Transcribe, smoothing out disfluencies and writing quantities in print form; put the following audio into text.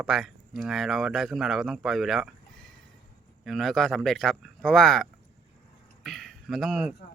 ไปยังไงเราได้ขึ้นมาเราก็ต้องปล่อยอยู่แล้ว อย่างน้อยก็สำเร็จครับ เพราะว่า มันต้อง